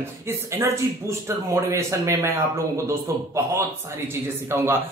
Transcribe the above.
इस energy booster motivation में मैं आप लोगों को दोस्तों बहुत सारी चीजें सिखाऊंगा।